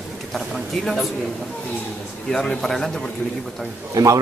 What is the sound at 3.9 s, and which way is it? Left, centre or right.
Speech, right.